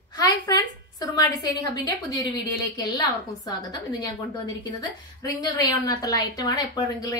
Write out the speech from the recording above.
Hi friends, Surma designing ഹബിന്റെ പുതിയൊരു വീഡിയോയിലേക്ക് എല്ലാവർക്കും സ്വാഗതം. ഇന്ന് ഞാൻ കൊണ്ടുവന്നിരിക്കുന്നത് റിംഗിൾ റേയോണിനകത്തുള്ള ഐറ്റമാണ്. എപ്പോൾ റിംഗിൾ